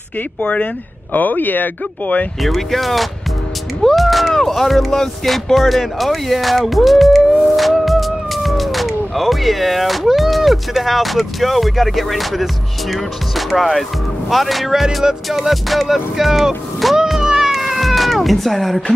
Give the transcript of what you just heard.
Skateboarding. Oh yeah, good boy. Here we go. Woo! Otter loves skateboarding. Oh yeah, woo! Oh yeah, woo! To the house, let's go. We got to get ready for this huge surprise. Otter, you ready? Let's go, let's go, let's go. Woo! Inside, Otter, come